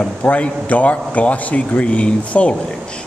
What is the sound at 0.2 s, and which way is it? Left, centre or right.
A man's voice, left.